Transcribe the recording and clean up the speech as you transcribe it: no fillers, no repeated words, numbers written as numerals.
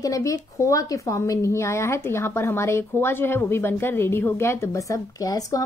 लेकिन अभी ये खोआ के फॉर्म में नहीं आया है। तो यहाँ पर हमारा ये खोआ जो है वो भी बनकर रेडी हो गया है। तो बस अब गैस को हम